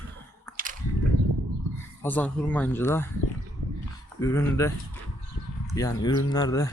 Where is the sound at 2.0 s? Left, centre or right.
Centre.